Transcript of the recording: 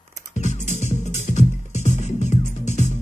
(no speech)